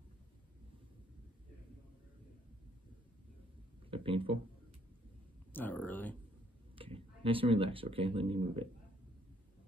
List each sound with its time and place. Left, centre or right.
3.9 s speech: right
5.5 s speech: centre
6.7 s speech: right